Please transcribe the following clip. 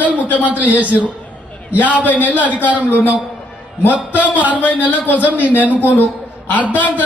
ముఖ్యమంత్రి చేసిరు. 50 నెలలు అధికారంలో ఉన్నావు. మొత్తం 60 నెలల కోసం నేను ఎన్నుకోను. అర్ధాంతర.